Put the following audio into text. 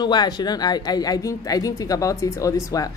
Why I shouldn't. I didn't think about it all this while.